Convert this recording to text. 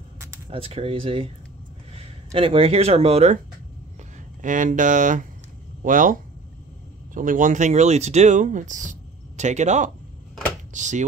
That's crazy. Anyway, here's our motor. And, well, there's only one thing really to do. Let's take it up. See.